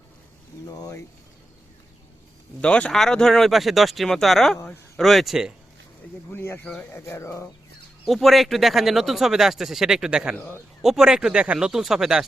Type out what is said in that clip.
9, 10, আরো ধরেন ওই পাশে 10টির মতো আরো রয়েছে। এই যে গুনিয়া 11। উপরে একটু দেখান যে নতুন সফেদা আসতেছে, সেটা একটু দেখান। উপরে একটু দেখান নতুন সফেদা।